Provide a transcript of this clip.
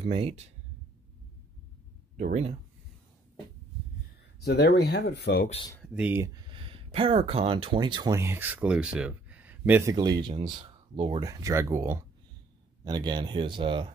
Mate, Dorina. So there we have it, folks. The PowerCon 2020 exclusive Mythic Legions Lord Draguul. And again, his